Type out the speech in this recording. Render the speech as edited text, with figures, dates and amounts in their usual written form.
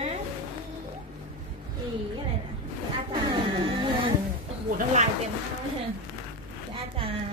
อีอะไรนะอาจารย์โอ้โหน้ำลายเต็มหน้าเลย อาจารย์